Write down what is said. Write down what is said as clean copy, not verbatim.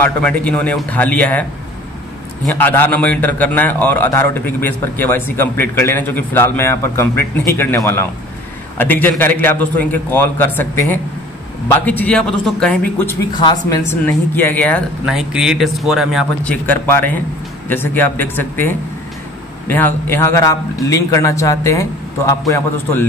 Automatic इन्होंने उठा लिया है। यहाँ आधार नंबर इंटर करना है और आधार OTP के बेस पर KYC complete कर लेना है, जो कि फिलहाल मैं यहाँ पर कंप्लीट नहीं करने वाला हूँ। अधिक जानकारी के लिए आप दोस्तों इनके कॉल कर सकते हैं। बाकी चीज़ें यहाँ पर दोस्तों कहीं भी कुछ भी खास मेंशन नहीं किया गया है, ना ही क्रेडिट स्कोर हम यहाँ पर चेक कर पा रहे हैं, जैसे कि आप देख सकते हैं। यहाँ अगर आप लिंक करना चाहते हैं तो आपको यहाँ पर दोस्तों।